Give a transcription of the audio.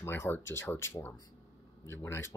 My heart just hurts for them. When